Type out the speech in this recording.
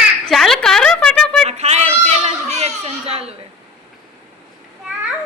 ચાલ કર ફટાફટ. આ ખાય પેલા જ રિએક્શન ચાલુ હે.